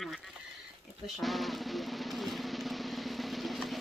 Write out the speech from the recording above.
Ito siya. Ayan.